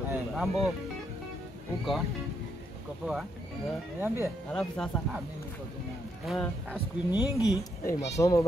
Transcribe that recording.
Mambo uko? Uko poa? Niambie. Alafu sasa Ah, mimi niko tu mwana. Ah, siku nyingi. Masomo.